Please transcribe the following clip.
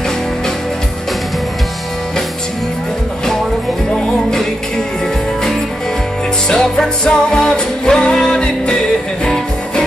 Deep in the heart of a lonely kid, it suffered so much what it did.